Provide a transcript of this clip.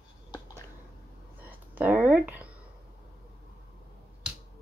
Third.